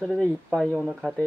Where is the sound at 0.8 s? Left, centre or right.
Centre.